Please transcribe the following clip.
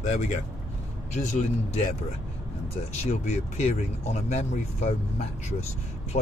There we go. Drizzling Deborah. And she'll be appearing on a memory foam mattress.